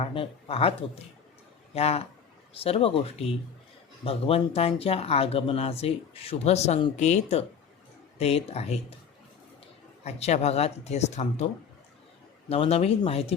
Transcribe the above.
पाहत होते. या सर्व गोष्टी भगवंतांच्या आगमनाचे शुभ संकेत देत आहेत. आजच्या भागात इथेच थांबतो. नवनवीन माहिती.